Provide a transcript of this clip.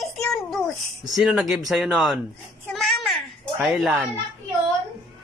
Lundus. Sino nag-give sa'yo noon? Si Mama. Kailan? Yun.